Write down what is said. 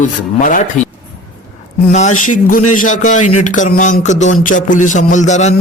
मराठी. नाशिक गुन्हे शाखा युनिट क्रमांक 2च्या पोलीस अंमलदारांनी.